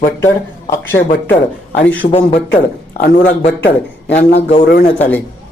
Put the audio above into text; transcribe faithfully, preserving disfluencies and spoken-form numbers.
भट्टड, अक्षय भट्टड आणि शुभम भट्टड, अनुराग भट्टड यांना गौरवण्यात आले.